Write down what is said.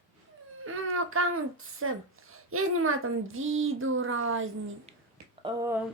Ну, аккаунт все. Я знімаю там відео різні.